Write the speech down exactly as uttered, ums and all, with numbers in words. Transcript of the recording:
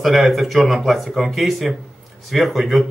Поставляется в черном пластиковом кейсе. Сверху идет